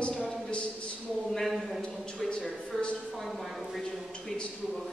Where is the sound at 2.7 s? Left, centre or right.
Centre.